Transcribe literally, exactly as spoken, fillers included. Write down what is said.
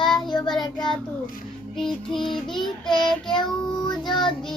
বারাকাতু। পৃথিবীতে কেউ যদি।